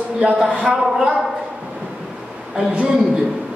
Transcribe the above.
يتحرك الجند.